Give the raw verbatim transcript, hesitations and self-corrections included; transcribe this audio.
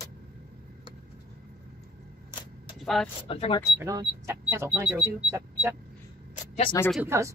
Five, on the turn mark, turn on, step, cancel, nine zero two, step, step. Yes, nine zero two, because.